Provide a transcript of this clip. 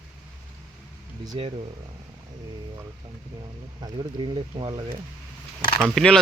Dzire అది వాళ్ళ company వాళ్ళు, అది కూడా గ్రీన్ లైఫ్ వాళ్ళదే. కంపెనీలో.